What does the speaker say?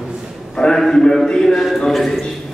Prati Martina, 9 decimi.